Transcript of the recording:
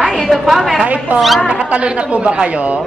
Ay, ito pa, meron Hi po, nakatalon na po ba kayo?